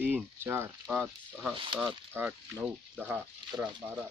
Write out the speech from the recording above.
3, 4, 5, 6, 7, 8, 9, 10, 11, 12.